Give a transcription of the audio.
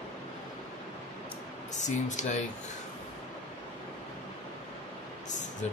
Seems like the